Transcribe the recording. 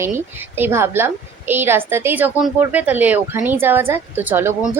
তাই ভাবলাম এই রাস্তাতেই যখন পড়বে তাহলে ওখানেই যাওয়া যাক। তো চলো বন্ধু।